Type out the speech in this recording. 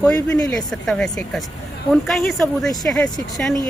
कोई भी नहीं ले सकता वैसे कष्ट। उनका ही सब उद्देश्य है शिक्षण।